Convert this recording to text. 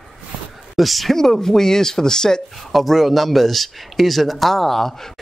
The symbol we use for the set of real numbers is an R.